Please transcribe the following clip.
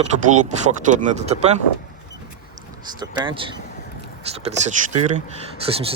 Тобто було по факту одне ДТП. 105, 154, 170.